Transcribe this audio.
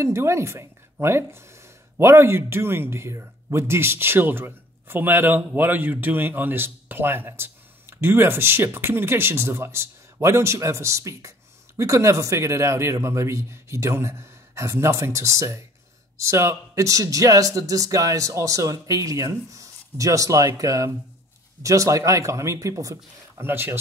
Didn't do anything, right? What are you doing here with these children? Formetta, what are you doing on this planet? Do you have a ship, communications device? Why don't you ever speak? We could never figure it out either, but maybe he don't have nothing to say. So it suggests that this guy is also an alien, just like Icon. I mean, people, I'm not sure.